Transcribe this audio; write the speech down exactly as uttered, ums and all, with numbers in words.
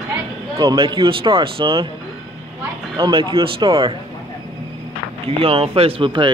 Gonna make you a star, son. I'll make you a star. Give you your own Facebook page.